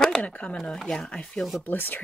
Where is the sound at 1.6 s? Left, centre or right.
Left.